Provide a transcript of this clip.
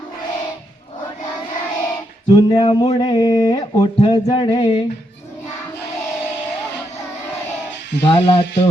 चुन्यामुळे ओठ जडे, गालात.